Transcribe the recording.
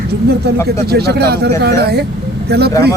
जुन्नर तालुक्यात ज्याच्याकडे आधार कार्ड आहे त्याला फ्री.